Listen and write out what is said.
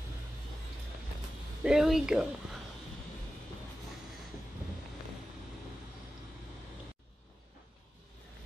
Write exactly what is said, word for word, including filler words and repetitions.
There we go.